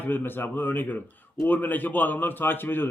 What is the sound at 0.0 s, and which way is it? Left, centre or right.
Speech, left.